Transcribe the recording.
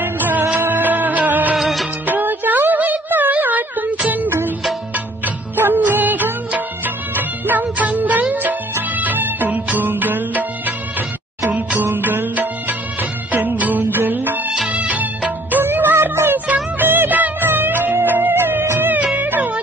ரோஜாவை தாளாட்டும் தென்றல் பொன்மேகம் நம் பந்தல். உன் கூந்தல் உன் கூந்தல் என் ஊஞ்சல். உன் வார்த்தை சங்கீதங்கள்.